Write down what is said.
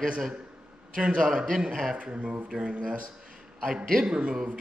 Guess it turns out I didn't have to remove during this. I did remove.